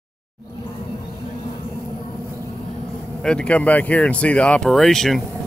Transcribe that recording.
Had to come back here and see the operation.